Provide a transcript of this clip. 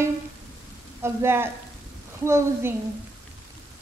Of that closing.